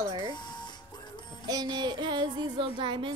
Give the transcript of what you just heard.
And it has these little diamonds.